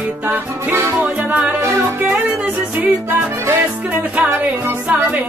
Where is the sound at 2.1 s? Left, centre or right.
Centre.